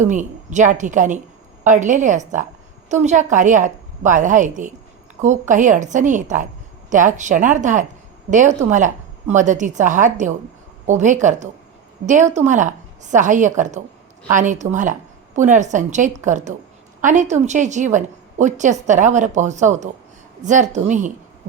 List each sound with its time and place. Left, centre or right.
0.0 s a woman's voice: right